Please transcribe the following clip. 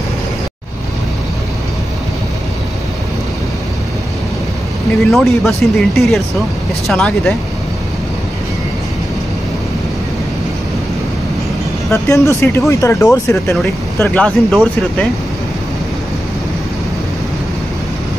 ನೀವು ಇಲ್ಲಿ ನೋಡಿ ಈ ಬಸ್ಸಿಂದು ಇಂಟೀರಿಯರ್ಸು ಎಷ್ಟು ಚೆನ್ನಾಗಿದೆ. ಪ್ರತಿಯೊಂದು ಸೀಟಿಗೂ ಈ ಥರ ಡೋರ್ಸ್ ಇರುತ್ತೆ ನೋಡಿ, ಈ ಥರ ಗ್ಲಾಸಿನ ಡೋರ್ಸ್ ಇರುತ್ತೆ.